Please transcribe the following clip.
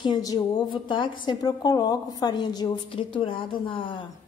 De ovo, tá? Que sempre eu coloco farinha de ovo triturada na